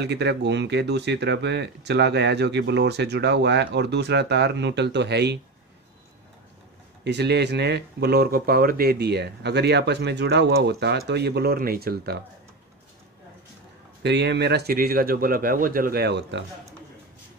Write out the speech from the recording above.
की तरह घूम के दूसरी तरफ चला गया जो कि ब्लोअर से जुड़ा हुआ है, और दूसरा तार न्यूट्रल तो है ही, इसलिए इसने ब्लोअर को पावर दे दी है। अगर ये आपस में जुड़ा हुआ होता तो ये ब्लोअर नहीं चलता, फिर ये मेरा सीरीज का जो बल्ब है वो जल गया होता।